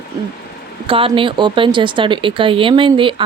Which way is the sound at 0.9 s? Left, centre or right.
Right.